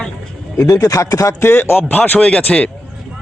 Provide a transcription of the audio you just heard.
এদেরকে থাকতে থাকতে অভ্যাস হয়ে গেছে।